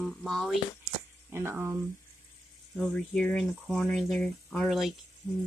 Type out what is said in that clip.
Molly, and over here in the corner there are like